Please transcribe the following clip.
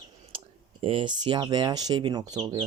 Siyah veya şey bir nokta oluyor.